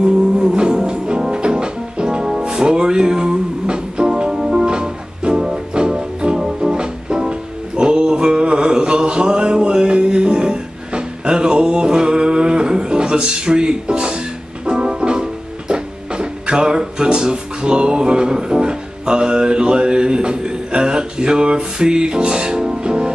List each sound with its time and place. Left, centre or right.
0.0 s music: right
4.6 s music: right